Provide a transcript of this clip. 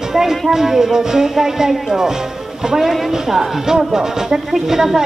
第35警戒隊長小林美香、どうぞご着席ください。